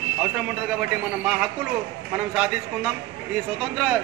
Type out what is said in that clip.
అవసరం ఉంటుంది. కాబట్టి మనం మా హక్కులు మనం సాధించుకుందాం. ఈ స్వతంత్ర.